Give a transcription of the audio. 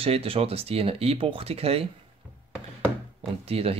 Unterschied ist auch, dass die eine Einbuchtung haben und die hier.